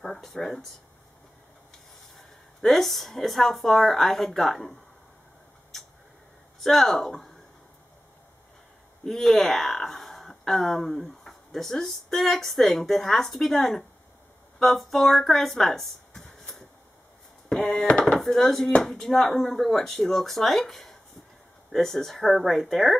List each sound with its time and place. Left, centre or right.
0.0 s speech: centre
2.1 s speech: centre
6.6 s speech: centre
9.0 s speech: centre
16.2 s a sound: centre
17.7 s speech: centre
18.0 s speech: centre